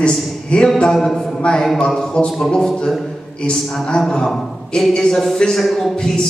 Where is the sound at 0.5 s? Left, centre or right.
Left.